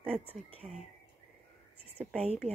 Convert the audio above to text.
That's okay. It's just a baby.